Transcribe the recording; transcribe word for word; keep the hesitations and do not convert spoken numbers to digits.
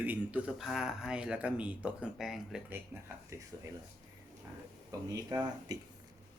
Built-in ตู้เสื้อผ้าให้แล้วก็มีโต๊ะเครื่องแป้งเล็ก ๆ นะครับ สวยๆเลย อ่าตรงนี้ก็ติด